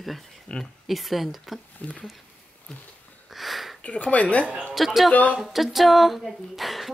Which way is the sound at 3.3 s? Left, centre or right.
Centre.